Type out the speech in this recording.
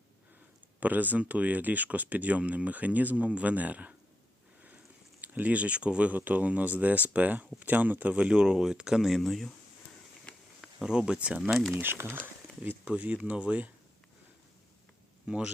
Презентує ліжко з підйомним механізмом Венера. Ліжечко виготовлено з ДСП, обтянуте велюровою тканиною. Робиться на ніжках. Відповідно, ви можете.